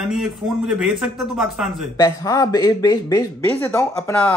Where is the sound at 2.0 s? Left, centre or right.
Centre.